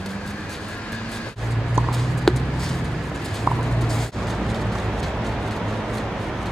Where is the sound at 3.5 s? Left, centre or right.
Right.